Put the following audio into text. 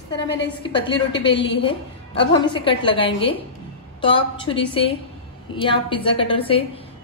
इस तरह मैंने इसकी पतली रोटी बेल ली है। अब हम इसे कट लगाएंगे। तो आप छुरी से या पिज़्ज़ा कटर से।